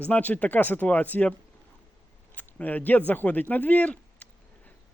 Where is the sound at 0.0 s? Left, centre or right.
Left.